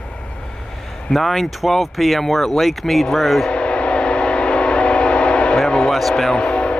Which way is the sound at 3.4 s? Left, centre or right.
Left.